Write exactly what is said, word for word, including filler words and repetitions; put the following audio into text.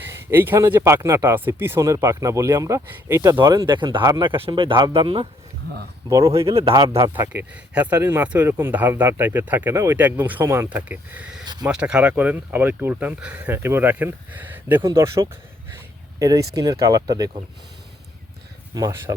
এইখানে যে পাখনাটা আছে, পিছনের পাখনা বলি আমরা, এইটা ধরেন দেখেন ধার না কাশিম ভাই, ধার ধার না, হ্যাঁ। বড় হয়ে গেলে ধার ধার থাকে। হ্যাচারির মাছও এরকম ধার ধার টাইপের থাকে না, ওইটা একদম সমান থাকে। মাছটা খাড়া করেন, আবার একটু উল্টান, হ্যাঁ এবার রাখেন। দেখুন দর্শক, এর স্কিনের কালারটা দেখুন, মাশাআল্লাহ।